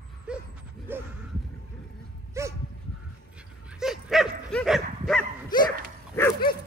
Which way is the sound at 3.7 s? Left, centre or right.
Centre.